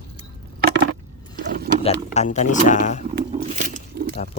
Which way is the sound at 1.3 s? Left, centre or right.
Right.